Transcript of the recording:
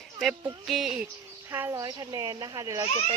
แม่ปุกกี้อีก 500 คะแนนนะคะ เดี๋ยวเราจะไป